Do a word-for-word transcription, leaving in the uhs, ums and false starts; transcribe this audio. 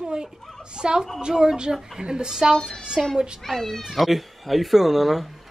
Point, South Georgia, and the South Sandwich Islands. Okay, how you feeling, Nana?